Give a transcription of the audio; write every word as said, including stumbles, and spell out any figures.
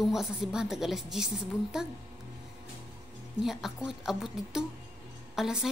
Tunga sa simbahan tag alas diyes na sa buntag. Nya ako abot didto alas.